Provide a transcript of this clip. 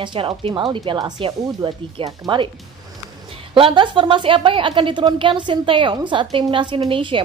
Secara optimal di Piala Asia U23 kemarin. Lantas formasi apa yang akan diturunkan Shin Tae-yong saat timnas Indonesia